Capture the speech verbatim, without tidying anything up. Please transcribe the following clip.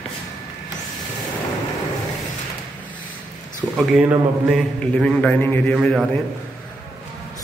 So again हम अपने living dining area में जा रहे हैं।